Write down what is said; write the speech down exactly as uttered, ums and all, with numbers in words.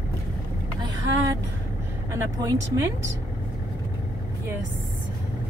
I had an appointment. Yes.